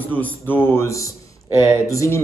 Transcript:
dos inimigos.